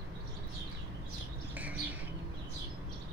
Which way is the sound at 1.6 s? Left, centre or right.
Centre.